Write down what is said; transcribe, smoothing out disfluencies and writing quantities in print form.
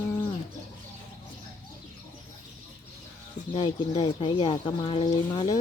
กินได้กินได้ไผอยากก็มาเลยมาเล